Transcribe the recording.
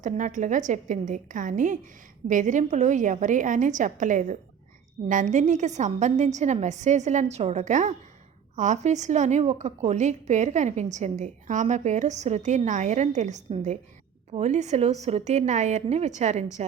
వస్తున్నట్లుగా చెప్పింది. కానీ బెదిరింపులు ఎవరి అని చెప్పలేదు. నందినికి సంబంధించిన మెసేజ్లను చూడగా ఆఫీసులోని ఒక కొలీగ్ పేరు కనిపించింది. ఆమె పేరు శృతి నాయర్ అని తెలుస్తుంది. పోలీసులు శృతి నాయర్ని విచారించారు.